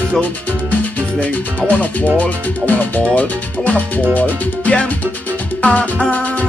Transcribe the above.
So, he's saying, I wanna fall, I wanna ball, I wanna fall, yeah. Ah, ah.